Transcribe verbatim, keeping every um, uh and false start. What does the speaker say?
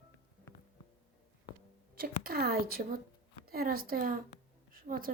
Czekajcie, bo teraz to ja chyba coś.